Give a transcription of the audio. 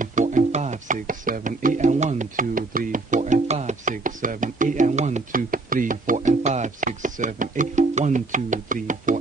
4 and 5, 6, 7, 8 and 1, 2, 3, 4 and 5, 6, 7, 8 and 1, 2, 3, 4 and 5, 6, 7, 8, 1, 2, 3, 4.